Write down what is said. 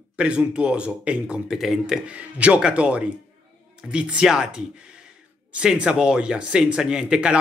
Presuntuoso e incompetente, giocatori viziati, senza voglia, senza niente.